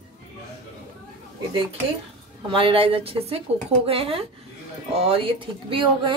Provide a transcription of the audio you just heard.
ये देखिए हमारे राइस अच्छे से कुक हो गए हैं और ये थिक भी हो गए।